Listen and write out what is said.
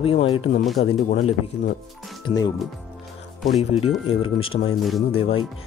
സ്വാഭാവികമായിട്ടും നമുക്കതിന്റെ ഗുണം ലഭിക്കുന്നു എന്നേ ഉള്ളൂ. അപ്പോൾ ഈ വീഡിയോ ഏവർക്കും ഇഷ്ടമായി വരുന്നു. ദയവായി.